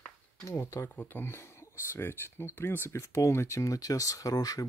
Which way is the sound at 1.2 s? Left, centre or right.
Left.